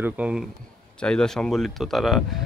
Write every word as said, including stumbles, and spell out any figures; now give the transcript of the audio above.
এরকম চাহিদা সম্বলিত তারা।